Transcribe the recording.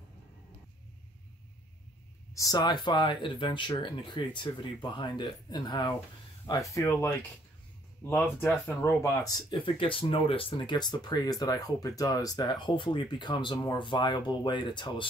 Sci-fi adventure and the creativity behind it, and how I feel like Love, Death, and Robots, if it gets noticed and it gets the praise that I hope it does, that hopefully it becomes a more viable way to tell a